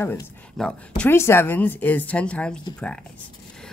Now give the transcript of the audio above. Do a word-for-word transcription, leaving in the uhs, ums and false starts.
Sevens. No, three sevens is ten times the price.